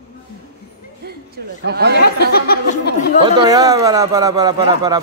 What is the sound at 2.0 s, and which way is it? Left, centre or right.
Speech, left.